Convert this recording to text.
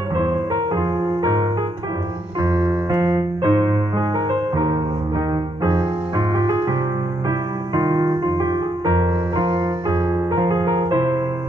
(no speech)